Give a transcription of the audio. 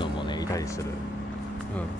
のもね、いたりする。うん。